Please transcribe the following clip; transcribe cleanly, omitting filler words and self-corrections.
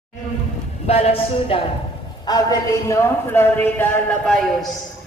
Balasuda, Avelino Florida Labayos.